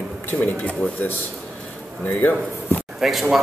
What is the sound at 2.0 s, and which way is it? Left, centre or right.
Speech, left.